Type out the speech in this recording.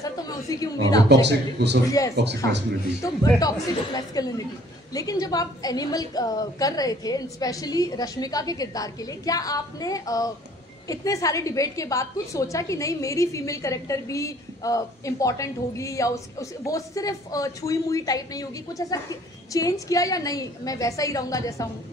Sir, तो मैं उसी की उम्मीद आपसे टॉक्सिक, वो सब टॉक्सिक मैस्कुलिनिटी। तो टॉक्सिक मैस्कुलिनिटी। लेकिन जब आप एनिमल कर रहे थे, स्पेशली रश्मिका के किरदार के लिए, क्या आपने इतने सारे डिबेट के बाद कुछ सोचा कि नहीं, मेरी फीमेल कैरेक्टर भी इम्पॉर्टेंट होगी या वो सिर्फ छुई मुई टाइप नहीं होगी, कुछ ऐसा चेंज किया या नहीं, मैं वैसा ही रहूंगा जैसा हूँ?